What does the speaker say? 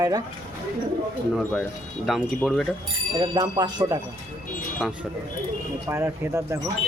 পায়রা। নর পায়রা। দাম কি পড়বে এটা? এটার দাম 500 টাকা। 500 টাকা। পায়রার ফেদার দেখো।